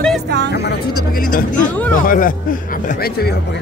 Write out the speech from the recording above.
Camaroncito, porque lindo. Hola. Aproveche, viejo, porque.